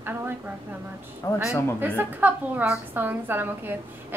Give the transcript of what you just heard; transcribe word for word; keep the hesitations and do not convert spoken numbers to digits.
I don't like rock that much. I like some of it. There's a couple rock songs that I'm okay with.